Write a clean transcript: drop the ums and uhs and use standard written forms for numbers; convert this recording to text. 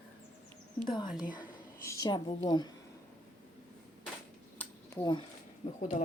Далі ще було виходила.